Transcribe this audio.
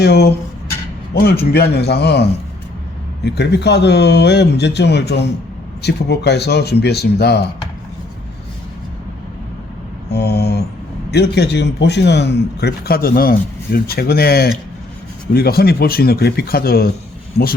안녕하세요. 오늘 준비한 영상은 이 그래픽카드의 문제점을 좀 짚어볼까 해서 준비했습니다. 이렇게 지금 보시는 그래픽카드는 요즘 최근에 우리가 흔히 볼 수 있는 그래픽카드 모습.